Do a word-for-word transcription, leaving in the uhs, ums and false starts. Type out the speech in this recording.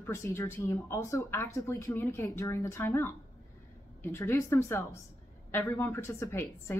Procedure team also actively communicate during the timeout. Introduce themselves. Everyone participates. Say